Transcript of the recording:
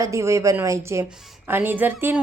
दिवे बनवायचे आणि जर तीन.